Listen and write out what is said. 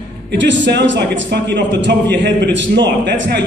It just sounds like it's fucking off the top of your head, but it's not. That's how